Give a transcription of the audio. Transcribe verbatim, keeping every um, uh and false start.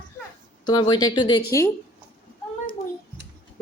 তোমার বইটা একটু দেখি। আমার বই।